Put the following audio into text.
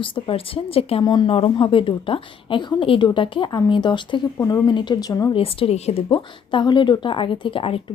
বুঝতে পারছেন যে কেমন নরম হবে ডোটা। এখন এই ডোটাকে আমি 10 থেকে 15 মিনিটের জন্য রেস্টে রেখে দেব, তাহলে ডোটা আগে থেকে আরেকটু।